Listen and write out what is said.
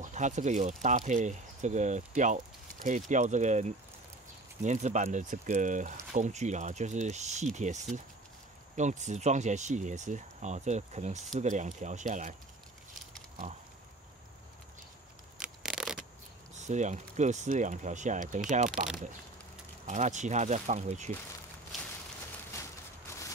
它这个有搭配这个吊，可以吊这个粘纸板的这个工具啦，就是细铁丝，用纸装起来细铁丝啊，这可能撕个两条下来啊，各撕两条下来，等一下要绑的，啊，那其他再放回去。